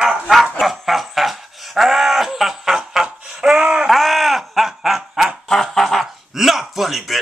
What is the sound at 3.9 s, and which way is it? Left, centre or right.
Snicker, centre.